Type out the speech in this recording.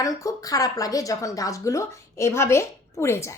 কারণ খুব খারাপ লাগে যখন গাছগুলো এভাবে পুড়ে যায়।